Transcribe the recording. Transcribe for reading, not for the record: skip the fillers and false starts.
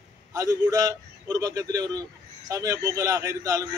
அது கூட ஒரு பக்கத்திலே ஒரு சமய பொங்கலாக இருந்தாலும்.